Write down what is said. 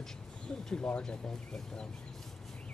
A little too large, I think, but.